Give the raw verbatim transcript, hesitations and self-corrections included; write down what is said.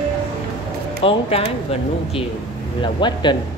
Oán trái và nuông chiều là quá trình.